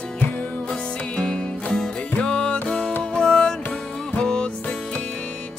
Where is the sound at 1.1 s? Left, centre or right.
Centre.